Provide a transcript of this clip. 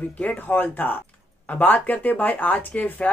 Wicket haul था। अब बात करते हैं भाई आज के।